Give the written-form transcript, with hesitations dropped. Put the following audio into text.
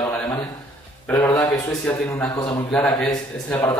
Con Alemania. Pero es verdad que Suecia tiene una cosa muy clara, que es ese apartado.